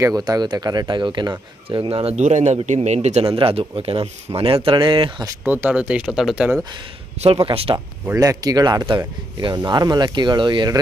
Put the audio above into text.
ಗೊತ್ತಾಗುತ್ತೆ ಕರೆಕ್ಟಾಗಿ, ಓಕೆನಾ. ಸೊ ಇವಾಗ ನಾನು ದೂರದಿಂದ ಬಿಟ್ಟಿದ್ದು ಮೇನ್ ರೀಸನ್ ಅಂದರೆ ಅದು, ಓಕೆನಾ. ಮನೆ ಹತ್ರನೇ ಅಷ್ಟೊತ್ತಾಡುತ್ತೆ ಇಷ್ಟೊತ್ತಾಡುತ್ತೆ ಅನ್ನೋದು ಸ್ವಲ್ಪ ಕಷ್ಟ. ಒಳ್ಳೆ ಹಕ್ಕಿಗಳು ಆಡ್ತವೆ. ಈಗ ನಾರ್ಮಲ್ ಹಕ್ಕಿಗಳು ಎರಡರಿಂದ.